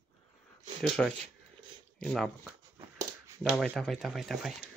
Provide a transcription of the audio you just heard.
Лежать. И на бок. Давай, давай, давай, давай.